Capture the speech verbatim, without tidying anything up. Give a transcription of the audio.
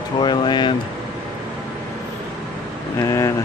Toyland. And